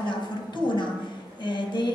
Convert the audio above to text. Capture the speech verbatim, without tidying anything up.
La fortuna eh, di